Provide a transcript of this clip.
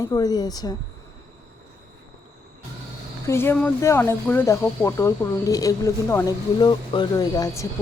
করে দিয়েছে। ফ্রিজের মধ্যে অনেকগুলো দেখো পটল, কুলুন্ডি, এগুলো কিন্তু অনেকগুলো রয়ে গেছে।